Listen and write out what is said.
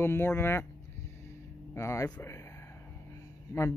Little more than that. My